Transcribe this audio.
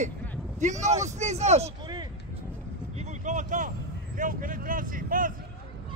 Ти много слизаш! Отвори! Иво и Ковата! Лео, къде трябва да си? Пас!